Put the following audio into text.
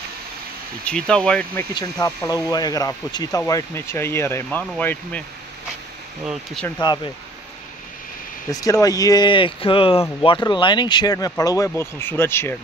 ये चीता वाइट में किचन टॉप पड़ा हुआ है, अगर आपको चीता वाइट में चाहिए, रहमान वाइट में किचन टॉप है। इसके अलावा ये एक water lining shade में पड़ा हुआ है, बहुत खूबसूरत शेड।